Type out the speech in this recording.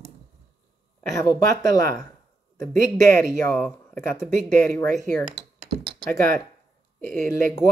I have Obatala, the big daddy, y'all. I got the big daddy right here. I got Eleggua.